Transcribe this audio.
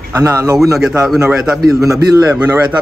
And now we not write a bill, we not bill them, we not write a